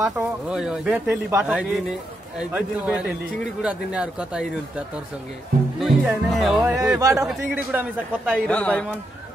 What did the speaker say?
ବାଟ। ଓଇ, ଓଇ। ଭେଟ ହେଲି ବାଟକେ। ଏଇ ଦିନେ, ଏଇ ଦିନ ଭେଟ ହେଲି। ଚିଙ୍ଗଡ଼ି ଗୁଡ଼ା ଦିନେ ଆର୍ କଥା ହେଇରଲି ତା ତୋର ସଙ୍ଗେ। ନାଇଁ, ନାଇଁ, ଓଇ, ଓଇ, ବାଟକେ ଚିଙ୍ଗଡ଼ି ଗୁଡ଼ା ମିଶା କଥା ହେଇରଲି ଭାଇ ମନ।